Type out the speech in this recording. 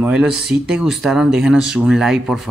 Modelos, si te gustaron, déjanos un like por favor.